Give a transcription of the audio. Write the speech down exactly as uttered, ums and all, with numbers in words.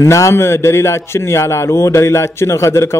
እናም ደሊላችን ያላሉ፣ ደሊላችን ኸድር።